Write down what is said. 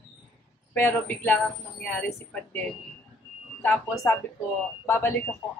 Pero biglang ang nangyari si pandemic. Tapos sabi ko, babalik ako.